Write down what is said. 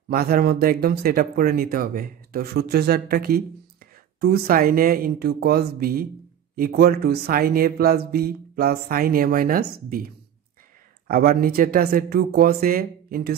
মাথার মধ্যে একদম সেট আপ করে নিতে হবে। তো সূত্রচারটা কি? 2 sine A into cos B equal to sine A plus B plus sine A minus B। আবার নিচেরটা আছে 2 cos A into